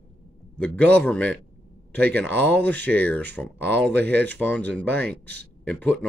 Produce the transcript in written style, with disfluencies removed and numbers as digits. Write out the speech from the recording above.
The government taking all the shares from all the hedge funds and banks and putting